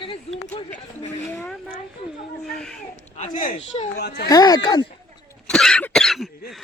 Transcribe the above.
হ্যাঁ, কান।